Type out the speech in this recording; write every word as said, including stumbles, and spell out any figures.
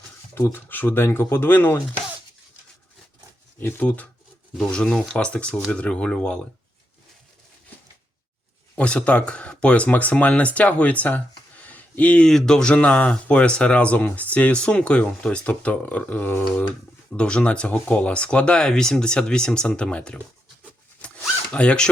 Тут швиденько подвинули. І тут довжину фастексу відрегулювали. Ось отак пояс максимально стягується. І довжина пояса разом з цією сумкою, тобто, тобто довжина цього кола складає вісімдесят вісім сантиметрів. А якщо